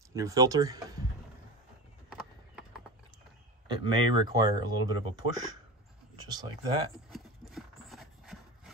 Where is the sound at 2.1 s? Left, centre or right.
Centre.